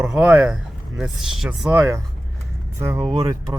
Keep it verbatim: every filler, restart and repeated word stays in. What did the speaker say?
Моргає, не щезає. Це говорить про